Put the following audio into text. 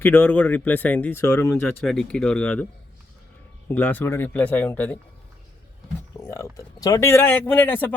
Dicky door కూడా replace అయింది. Showroom నుంచి వచ్చిన డిక్కీ డోర్ కాదు. గ్లాస్ కూడా రీప్లేస్ అయి ఉంటుంది. చోటి ఇదిరా, ఏక్ మినిట్. ऐसे.